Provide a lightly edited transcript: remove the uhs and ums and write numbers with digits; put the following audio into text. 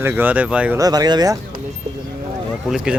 ঘৰতে পাই গ'লো। ঐ, ভালকে যাবি হা। পুলিচ কেইজন।